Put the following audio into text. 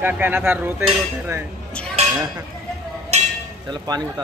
क्या कहना था, रोते ही रोते रहे। चलो पानी उतार।